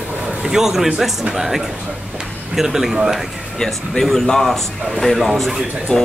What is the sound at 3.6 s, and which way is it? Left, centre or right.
A man's voice, centre.